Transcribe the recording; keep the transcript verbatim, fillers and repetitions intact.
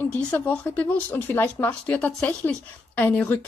In dieser Woche bewusst und vielleicht machst du ja tatsächlich eine Rück.